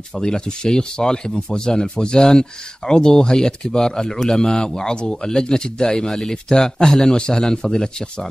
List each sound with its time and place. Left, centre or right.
0.2 s a man's voice: centre